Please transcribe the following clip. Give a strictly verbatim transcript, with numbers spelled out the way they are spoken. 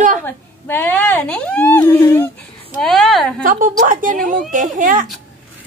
Về nè. Về. Sao bố bố trên này mua kẻ hết.